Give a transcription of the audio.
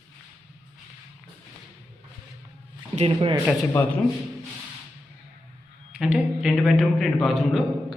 దీనికి కూడా attached bathroom. అంటే రెండు బెడ్రూమ్కి రెండు బాత్రూమ్లు.